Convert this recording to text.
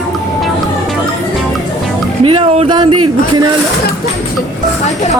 Mira oradan değil, bu kenarda.